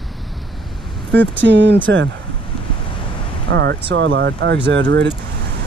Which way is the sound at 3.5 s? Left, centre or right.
Right.